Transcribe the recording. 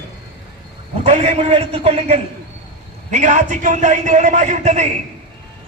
கொள்கை முடிவு எடுத்துக் கொள்ளுங்கள். நீங்கள் ஆட்சிக்கு வந்து 5 வருடமாகிவிட்டது.